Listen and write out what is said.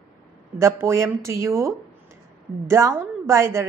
The poem to you, Down by the